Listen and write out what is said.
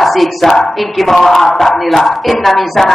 siksa', in kimawa' alta' nila, in naminsana'